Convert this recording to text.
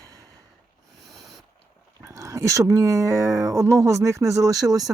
І щоб ні одного з них не залишилося.